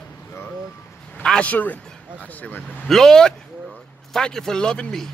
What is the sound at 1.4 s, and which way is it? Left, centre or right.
Speech, left.